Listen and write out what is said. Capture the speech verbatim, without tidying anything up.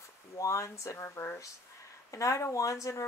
Wands in reverse. The Knight of Wands in